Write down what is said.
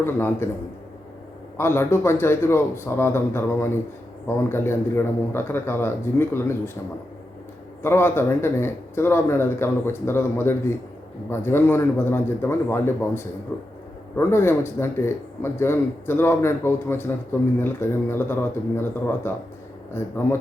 నాంతనే ఉంది. ఆ లడ్డు పంచాయతీలో సనాతన ధర్మం అని పవన్ కళ్యాణ్ తిరగడము, రకరకాల జిమ్మికులన్నీ చూసినాం మనం. తర్వాత వెంటనే చంద్రబాబు నాయుడు అధికారంలోకి వచ్చిన తర్వాత మొదటిది జగన్మోహన్ రెడ్డి బదనాం చేద్దామని వాళ్ళే బౌన్స్ అయ్యారు. రెండోది ఏమొచ్చిందంటే మరి చంద్రబాబు నాయుడు ప్రభుత్వం వచ్చినాక 9 నెలల, 8 నెలల తర్వాత, 9 నెలల తర్వాత అది.